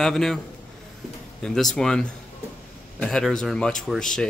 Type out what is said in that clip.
Avenue. And this one, the headers are in much worse shape.